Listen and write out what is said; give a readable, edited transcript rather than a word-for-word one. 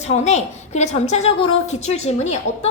전에 그래 전체적으로 기출 지문이 어떻게